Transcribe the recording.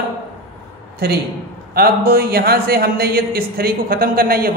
3। अब यहाँ से हमने ये इस 3 को ख़त्म करना है, ये।